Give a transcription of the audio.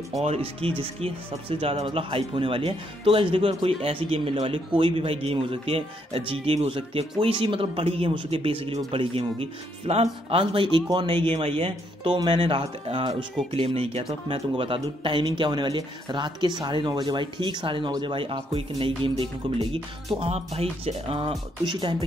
और इसकी जिसकी सबसे ज़्यादा मतलब हाइप होने वाली है। तो गाइस देखो यार कोई ऐसी गेम मिलने वाली है, कोई भी भाई गेम हो सकती है, GTA भी हो सकती है, कोई सी मतलब बड़ी गेम हो सकती है, बेसिकली वो बड़ी गेम होगी। फिलहाल आज भाई एक और नई गेम आई है, तो मैंने रात उसको क्लेम नहीं किया था। मैं तुमको बता दूं टाइमिंग क्या होने वाली है, रात के 9:30 बजे भाई, ठीक 9:30 बजे भाई आपको एक नई गेम देखने को मिलेगी। तो आप भाई उसी टाइम पे।